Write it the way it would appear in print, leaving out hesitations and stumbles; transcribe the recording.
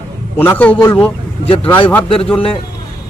ওনাকেও বলবো যে ড্রাইভারদের জন্যে।